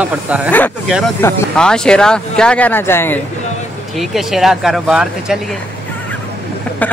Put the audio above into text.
पड़ता है। तो कह रहा। हाँ शेरा, क्या कहना चाहेंगे? ठीक है शेरा, कारोबार तो चलिए।